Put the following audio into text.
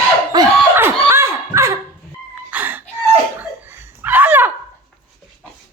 আল্লাহ।